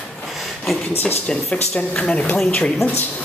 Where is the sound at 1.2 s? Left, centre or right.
Left.